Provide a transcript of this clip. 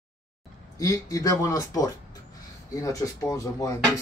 I idemo na sport. Inače, sponzor moje emisije.